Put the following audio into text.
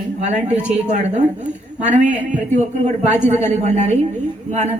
అలాంటివి చేయకూడదు. మనమే ప్రతి ఒక్కరు కూడా బాధ్యత కలిగి ఉండాలి. మనం.